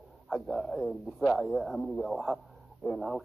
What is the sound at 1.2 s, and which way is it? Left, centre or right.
Speech, centre.